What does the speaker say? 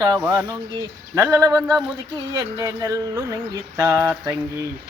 ನುಂಗಿ ನಲ್ಲಲ ಬಂದ ಮುದುಕಿ ಎಣ್ಣೆ ನೆಲ್ಲು ನುಂಗಿತ್ತ ತಂಗಿ.